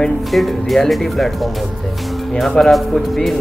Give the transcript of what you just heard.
Augmented reality platform बोलते हैं। यहाँ पर आप कुछ भी